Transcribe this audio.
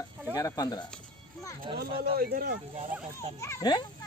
11:15। लो, लो, इधर आओ। हैं?